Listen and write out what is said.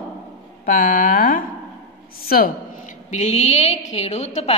પા સ. બિલ્લીએ ખેડૂત.